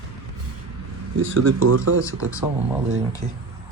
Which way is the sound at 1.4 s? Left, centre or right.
Right.